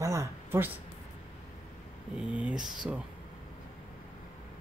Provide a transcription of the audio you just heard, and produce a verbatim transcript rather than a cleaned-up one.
Vai lá, força. Isso.